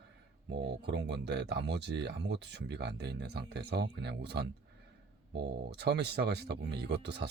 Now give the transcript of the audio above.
뭐 그런 건데 나머지 아무것도 준비가 안 돼 있는 상태에서 그냥 우선 뭐 처음에 시작하시다 보면 이것도.